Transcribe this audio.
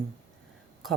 ขอบ